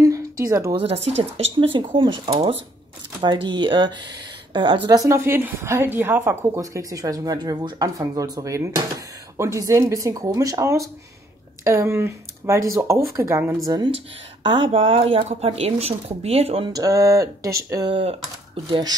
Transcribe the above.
Dieser Dose, das sieht jetzt echt ein bisschen komisch aus, weil die, also das sind auf jeden Fall die Hafer-Kokoskekse. Ich weiß gar nicht mehr, wo ich anfangen soll zu reden. Und die sehen ein bisschen komisch aus, weil die so aufgegangen sind. Aber Jakob hat eben schon probiert und der